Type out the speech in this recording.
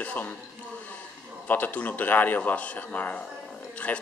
Van wat er toen op de radio was, zeg maar. Het geeft.